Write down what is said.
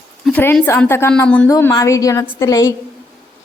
Friends, అంతకన్నా ముందు మా వీడియో నచ్చితే లైక్.